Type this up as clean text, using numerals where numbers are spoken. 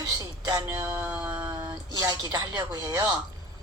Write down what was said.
수 있다는 이야기를 하려고 해요.